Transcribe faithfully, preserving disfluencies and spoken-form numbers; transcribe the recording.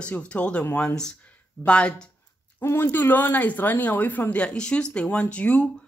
You've told them once, but umuntu lona is running away from their issues. They want you.